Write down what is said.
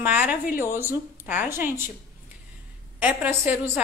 Maravilhoso, tá, gente? É para ser usado.